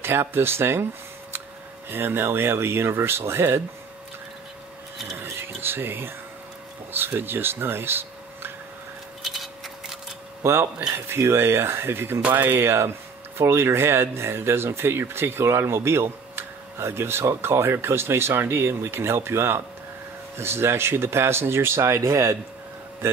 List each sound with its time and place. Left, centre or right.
0.0 s speech: right
1.9 s speech: right
5.1 s rub: right
6.9 s speech: right
9.2 s a sound: centre
10.4 s speech: right
12.3 s speech: right